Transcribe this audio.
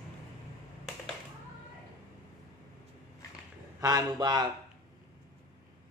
23.